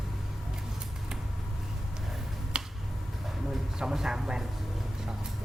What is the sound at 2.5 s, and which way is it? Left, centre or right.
Finger snapping, centre.